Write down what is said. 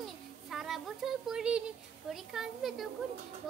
সারা বছর পড়িনি, পরীক্ষা আসবে যখন।